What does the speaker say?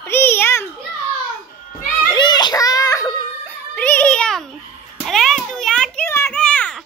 प्रियम, प्रियम, प्रियम, अरे तू यहाँ क्यों आ गया?